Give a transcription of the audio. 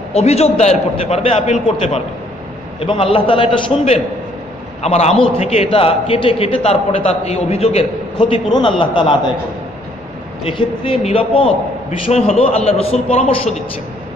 অভিযোগ দায়ের করতে পারবে, আপিল করতে পারবে, এবং আল্লাহ তাআলা এটা শুনবেন। আমার আমল থেকে এটা কেটে কেটে তারপরে তার এই অভিযোগের ক্ষতিপূরণ আল্লাহ তাআলা আদায় করবেন। এক্ষেত্রে নিরাপদ বিষয় হলো আল্লাহ রসুল পরামর্শ দিচ্ছেন।